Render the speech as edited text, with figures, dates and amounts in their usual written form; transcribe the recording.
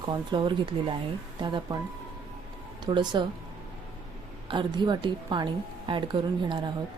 Cornflower घेतलेला आहे, त्यात आपण थोडंसं अर्धी वाटी पाणी ॲड करून घेणार आहोत.